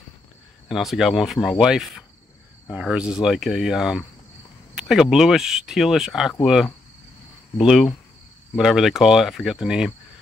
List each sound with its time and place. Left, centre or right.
0.7 s speech: centre